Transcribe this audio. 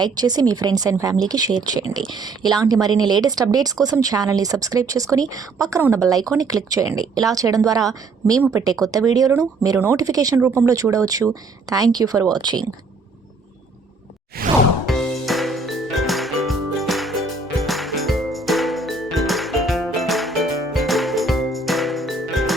Like చేసి మీ friends and ఫ్యామిలీకి share చేయండి. ఇలాంటి మరిన్ని లేటెస్ట్ అప్డేట్స్ కోసం ఛానల్ని సబ్స్క్రైబ్ చేసుకుని పక్కన ఉన్న బెల్ ఐకాన్ని క్లిక్ చేయండి. ఇలా చేయడం ద్వారా మేము పెట్టే కొత్త వీడియోలను మీరు నోటిఫికేషన్ రూపంలో చూడవచ్చు. Thank you for watching.